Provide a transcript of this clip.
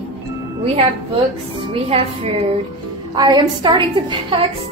We have books, we have food. I am starting to pack.